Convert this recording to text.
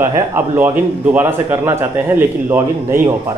है, अब लॉगिन दोबारा से करना चाहते हैं लेकिन लॉगिन नहीं हो पा रहा।